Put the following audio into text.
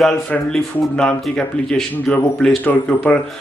Friendly food नाम की एक एप्लीकेशन जो है वो प्ले स्टोर के ऊपर।